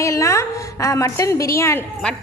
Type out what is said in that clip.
சமையல்னால் mutton biryani.